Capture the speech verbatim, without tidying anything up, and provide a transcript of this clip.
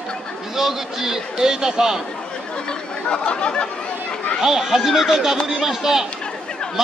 溝口瑛太さん。はい、初めてダブりました。